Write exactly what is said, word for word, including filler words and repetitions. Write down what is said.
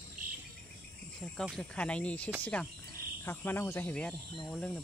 बिसोर गावसोर खानायनि एसे सिगां खाखुमानांगौ जाहैबाय आरो न'आव लोंनो।